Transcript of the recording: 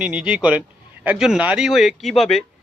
নিজেই করেন। একজন নারী হয়ে কিভাবে